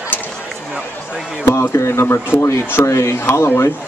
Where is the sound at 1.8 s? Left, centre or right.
Left.